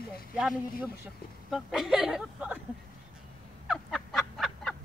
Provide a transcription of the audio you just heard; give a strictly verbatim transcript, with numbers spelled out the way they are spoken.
Yani yürüyormuşum. Bak. Bak.